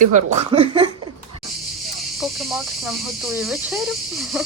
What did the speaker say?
Горох. Поки Макс нам готує вечерю.